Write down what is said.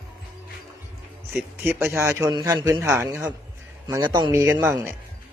สิทธิประชาชนขั้นพื้นฐานครับ มันก็ต้องมีกันบ้างเนี่ย